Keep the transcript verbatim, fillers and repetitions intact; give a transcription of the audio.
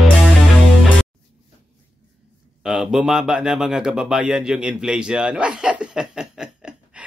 Uh, bumaba na, mga kababayan, yung inflation. What?